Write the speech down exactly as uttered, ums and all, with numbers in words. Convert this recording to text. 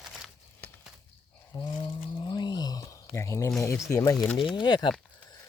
โอ้ยอยากให้แม่แม่ FC มาเห็นเด้ครับ